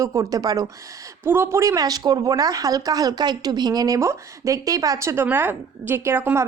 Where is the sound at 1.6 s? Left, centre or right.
Right.